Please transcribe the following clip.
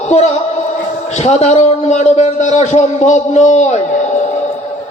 করা সাধারণ মানবের দ্বারা সম্ভব নয়।